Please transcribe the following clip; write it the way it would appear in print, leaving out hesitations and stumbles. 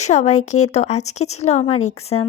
সবাইকে। তো আজকে ছিল আমার এক্সাম।